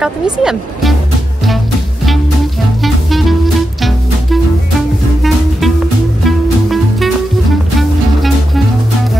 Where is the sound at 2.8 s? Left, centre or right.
Centre.